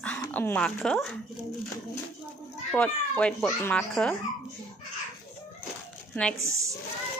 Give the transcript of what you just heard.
A marker, whiteboard marker. Next.